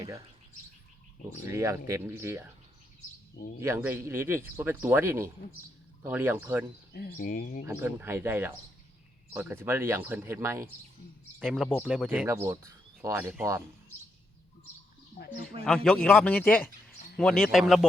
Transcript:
เด้อ ลูกสิเลี้ยงเต็มอีหลีอะ เลี้ยงด้วยอีหลีดิ บ่เป็นตั๋วดินี่ ต้องเลี้ยงเพิ่น ให้เพิ่นให้ได้แล้ว ข้อยก็สิมาเลี้ยงเพิ่นเฮ็ดใหม่ เต็มระบบเลยบ่เจ๊ เต็มระบบ พอได้พร้อม เอายกอีกรอบนึงนะเจ๊ งวดนี้เต็มระบบ